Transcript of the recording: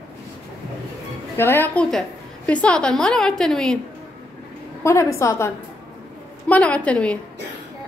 يلا يا قوتة. بساطا ما نوع التنوين؟ ولا بساطا ما نوع التنوين؟